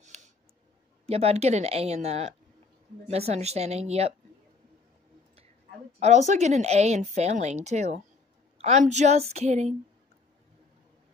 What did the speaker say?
Yep, I'd get an A in that. Misunderstanding, yep. I'd also get an A in failing, too. I'm just kidding.